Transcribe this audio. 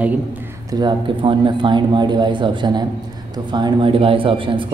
तो जो आपके फ़ोन में find my device option है, तो find my device options को।